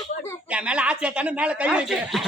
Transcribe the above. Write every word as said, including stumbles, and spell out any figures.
என் மேல ஆசையா தானே மேல கை வைக்கிறேன்.